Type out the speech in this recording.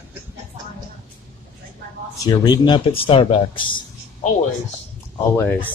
So you're reading up at Starbucks. Always. Always.